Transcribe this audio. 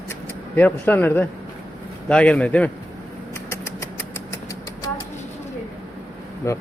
Diğer kuşlar nerede? Daha gelmedi değil mi? Daha şimdi geliyor. Bak.